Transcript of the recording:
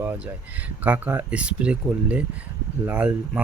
পাওয়া যায়। কাকা স্প্রে করলে লাল।